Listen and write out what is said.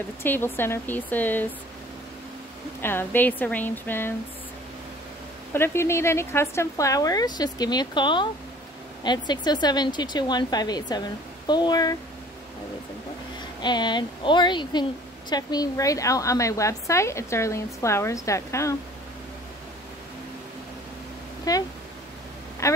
The table centerpieces, vase arrangements. But if you need any custom flowers, just give me a call at 607-221-5874. And or you can check me right out on my website at darlenesflowers.com. Okay.